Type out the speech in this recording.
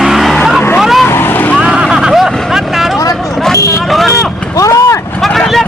આ તારું. પકડ લે.